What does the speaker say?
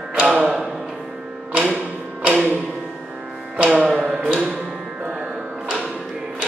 Ta, du, ta, du.